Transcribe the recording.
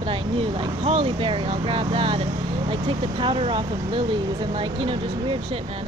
But I knew, like, holly berry, I'll grab that, and like take the powder off of lilies, and like, you know, just weird shit, man.